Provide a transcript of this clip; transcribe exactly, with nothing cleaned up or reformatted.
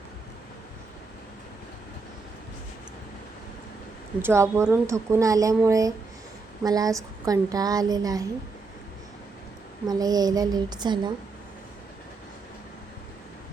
जॉबवरून थकून आल्यामुळे मला आज खूप कंटाळा आलेला आहे. मला यायला लेट झाला.